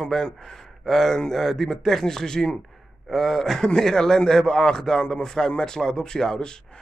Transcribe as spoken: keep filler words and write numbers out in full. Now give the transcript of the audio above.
Ben. En uh, die me technisch gezien uh, meer ellende hebben aangedaan dan mijn vrijmetselaar adoptieouders.